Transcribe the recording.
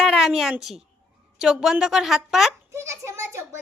দাঁড়া, আমি আনছি। চোখ বন্ধ কর, হাত পাত। ঠিক আছে মা, চোখ।